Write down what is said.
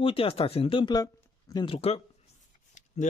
Uite, asta se întâmplă pentru că de